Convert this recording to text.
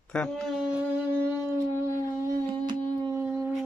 Tamam.